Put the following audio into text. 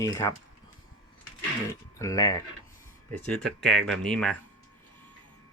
นี่ครับ นี่อันแรก ไปซื้อตะแกรงแบบนี้มา